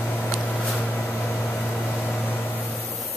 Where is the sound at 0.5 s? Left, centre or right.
Centre.